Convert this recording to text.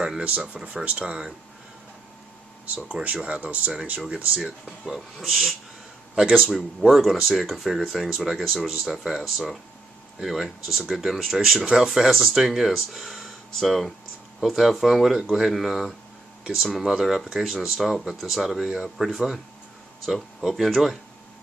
Starting this up for the first time. So of course you'll have those settings. You'll get to see it. Well, I guess we were going to see it configure things, but I guess it was just that fast. So anyway, just a good demonstration of how fast this thing is. So hope to have fun with it. Go ahead and get some of my other applications installed, but this ought to be pretty fun. So hope you enjoy.